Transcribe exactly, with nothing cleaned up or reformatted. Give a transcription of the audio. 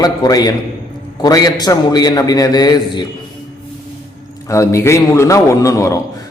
குறை எண். குறையற்ற முழு எண் அப்படின்னது ஜீரோ. அதாவது மிகை முழுனா ஒன்றுன்னு வரும்.